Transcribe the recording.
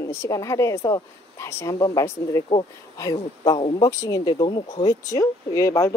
시간 할애해서 다시 한번 말씀드렸고, 아유, 나 언박싱인데 너무 거했지요? 예, 말도.